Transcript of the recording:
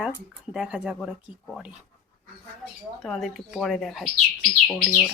দেখা যাক ওরা কি করে, তোমাদেরকে পরে দেখাচ্ছি কি করে ওরা।